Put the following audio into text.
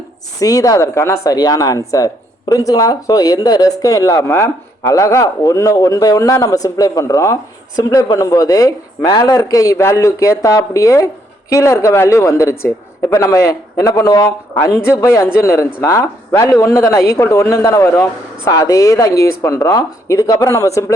C தான் அதற்கான சரியான ஆன்சர். புரிஞ்சுங்களா? ஸோ எந்த ரிஸ்க்கும் இல்லாமல் அழகாக ஒன்று ஒன் பை ஒன்னாக நம்ம சிம்ப்ளை பண்ணுறோம். சிம்ப்ளை பண்ணும்போது மேலே இருக்க வேல்யூக்கு ஏற்றாப்படியே கீழே இருக்க வேல்யூ வந்துருச்சு. இப்போ நம்ம என்ன பண்ணுவோம்? 5 பை 5ன்னு இருந்துச்சுன்னா வேல்யூ ஒன்று தானே, ஈக்குவல் டு ஒன்றுன்னு தானே வரும். ஸோ அதே தான் இங்கே யூஸ் பண்ணுறோம். இதுக்கப்புறம் நம்ம சிம்ப்ளை.